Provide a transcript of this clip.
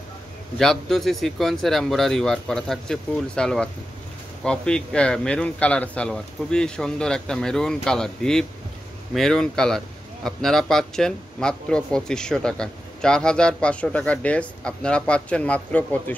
জারদোসি সিকোয়েন্সের embroidery work করা থাকছে ফুল salwar, coffee maroon colour salwar, খুবই সুন্দর একটা maroon colour, deep maroon colour. আপনারা পাচ্ছেন মাত্র 2500 টাকা। 4500 টাকা ড্রেস আপনারা পাচ্ছেন মাত্র 2500।